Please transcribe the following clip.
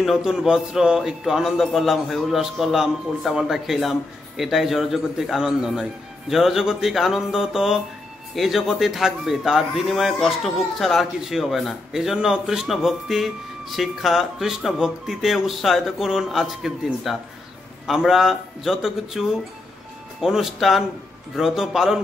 নতুন বস্ত্র, একটু আনন্দ করলাম, হই উল্লাস করলাম, উল্টাপাল্টা খেলাম, এটাই জড়জগতিক আনন্দ নয়। জড়জগতিক আনন্দ তো এই জগতে থাকবে, তার বিনিময়ে কষ্ট ভোগ ছাড়া আর কিছুই হবে না। এই জন্য কৃষ্ণ ভক্তি শিক্ষা, কৃষ্ণ ভক্তিতে উৎসাহিত করুন আজকের দিনটা। আমরা যত কিছু অনুষ্ঠান ব্রত পালন।